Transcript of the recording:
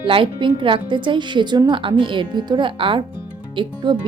Light pink রাখতে চাই, সেজন্য আমি এর ভিতরে আর একটু।